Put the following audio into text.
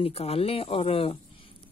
निकाल लें और।